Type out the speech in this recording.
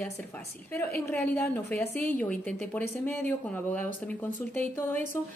A ser fácil. Pero en realidad no fue así, yo intenté por ese medio, con abogados también consulté y todo eso.